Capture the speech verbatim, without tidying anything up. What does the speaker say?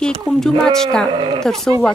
کې کوم جومات شته تر څو.